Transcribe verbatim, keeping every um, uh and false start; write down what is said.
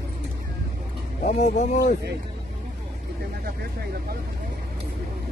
Vamos, vamos.